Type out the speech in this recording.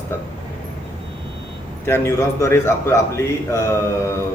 असतात. त्या न्यूरॉन्सद्वारेच आपली.